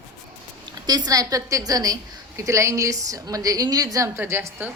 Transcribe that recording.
तीच नाही, प्रत्येक जण आहे की तिला इंग्लिश म्हणजे इंग्लिश जमतं जास्त.